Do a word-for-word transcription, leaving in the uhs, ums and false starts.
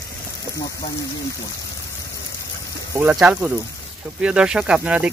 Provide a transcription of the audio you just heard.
ওগুলা চাল কদু। সুপ্রিয় দর্শক, আপনারা।